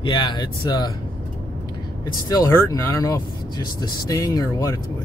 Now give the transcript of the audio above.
Yeah, it's still hurting. I don't know if just the sting or what.